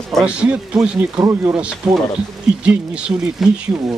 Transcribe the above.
Рассвет поздней кровью распорот, и день не сулит ничего.